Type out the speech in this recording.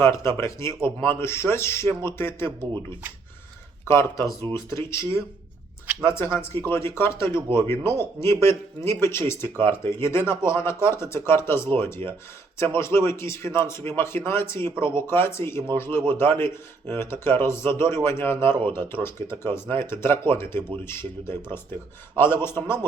Карта брехні, обману, щось ще мутити будуть. Карта зустрічі на циганській колоді, карта любові. Ну, ніби чисті карти. Єдина погана карта — це карта злодія. Це, можливо, якісь фінансові махінації, провокації і, можливо, далі таке роззадорювання народа. Трошки таке, знаєте, драконити будуть ще людей простих. Але в основному.